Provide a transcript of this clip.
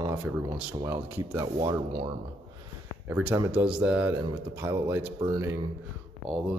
Off every once in a while to keep that water warm. Every time it does that, and with the pilot lights burning, all those